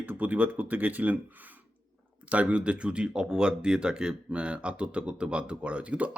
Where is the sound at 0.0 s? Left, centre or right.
Right.